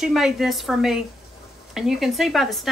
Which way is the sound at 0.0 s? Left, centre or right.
Centre.